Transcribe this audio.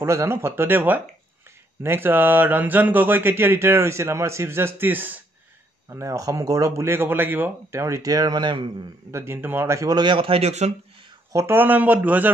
সকলোৱে জানো ভট্টদেৱ হয়। নেক্সট, ৰঞ্জন গগৈ কেতিয়া ৰিটায়াৰ হৈছিল? আমাৰ চিফ জাষ্টিছ, মানে অসম গৌৰৱ বুলিয়ে ক'ব লাগিব। তেওঁ ৰিটায়াৰ মানে দিনটো মনত ৰাখিবলগীয়া কথাই দিয়কচোন। 17 নৱেম্বৰ 2000।